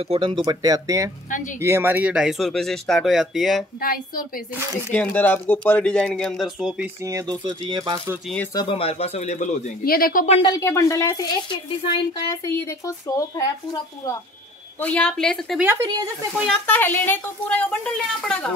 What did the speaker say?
Cotton दुपट्टे आते हैं। हाँ जी। ये हमारी ये 250 रुपए से स्टार्ट हो जाती है। 250 रुपए से। इसके अंदर आपको पर डिजाइन के अंदर 100 पीस चाहिए, 200 चाहिए, 500 चाहिए, सब हमारे पास अवेलेबल हो जाएंगे। ये देखो बंडल के बंडल ऐसे एक एक डिजाइन का ऐसे ये देखो स्टॉक है पूरा पूरा, तो ये आप ले सकते हैं भैया। फिर ये जैसे कोई आता है लेने तो पूरा ये बंडल लेना पड़ेगा।